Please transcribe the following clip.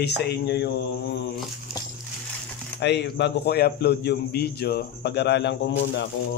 Sa inyo yung ay bago ko i-upload yung video, pag-aralan ko muna kung